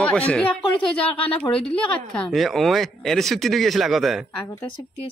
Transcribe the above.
কৈছে। শেষ কৰি থৈ যোৱাৰ কাৰণে ভৰি দিলি কাঠখন। এই এনে চুক্তিটো কি আছিল আগতে? আগতে চুক্তি।